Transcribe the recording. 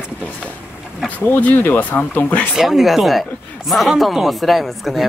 作ってますか？総重量は3トンくらいです。やめてください。3トンもスライム作るのや。